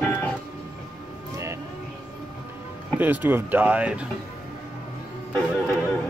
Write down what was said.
Yeah. Appears to have died.